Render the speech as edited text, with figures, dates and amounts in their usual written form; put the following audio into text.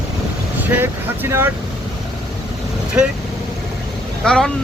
শেখ হাসিনার ঠিক তার।